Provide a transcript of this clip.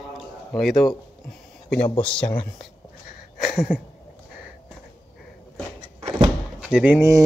Kalau itu punya bos jangan. Jadi ini